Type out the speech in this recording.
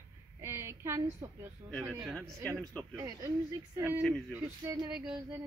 Kendiniz topluyorsunuz. Hani Evet, biz kendimiz topluyoruz. Evet, önümüzdeki senenin temizliyoruz. Püslerini ve gözlerini.